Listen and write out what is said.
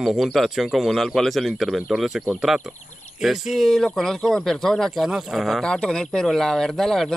Como Junta de Acción Comunal, ¿cuál es el interventor de ese contrato? Sí, lo conozco en persona, que han tratado con él, pero la verdad.